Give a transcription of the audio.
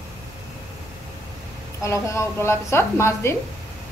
অলপ সময় উতলাৰ পিছত মাছ দিম।